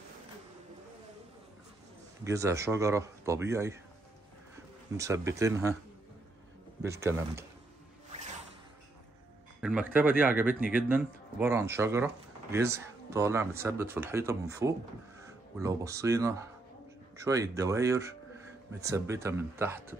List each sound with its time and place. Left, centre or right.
2.2 s speech: centre
4.9 s speech: centre
6.8 s speech: centre
8.1 s zipper: right
9.6 s speech: centre